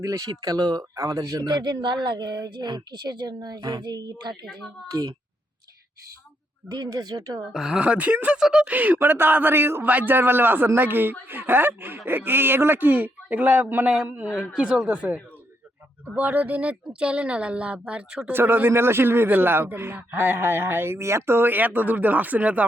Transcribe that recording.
দিলে শীতকালও আমাদের জন্য। শীতের দিন ভাল লাগে, ওই যে কিসের জন্য, ওই যে যে ই থাকে যে কি? দিন যে ছোট। দিন তো ছোট, মানে তাড়াতাড়ি বাইর যাওয়ার পারলে বাঁচেন নাকি? হ্যাঁ, এগুলা কি, এগুলা মানে কি চলতেছে? বড় দিনে চ্যানেল লাভ আর ছোট ছোট দিন হলো শিল্পীদের লাভ। শিল্পীদের লাভ। হ্যাঁ হ্যাঁ হ্যাঁ, এত এত দূর দিয়ে ভাবছেন না তো।